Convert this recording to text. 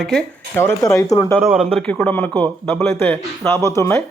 ఎవరైతే రైతులు ఉంటారో వారందరికీ కూడా మనకు డబ్బులు అయితే రాబోతున్నాయి.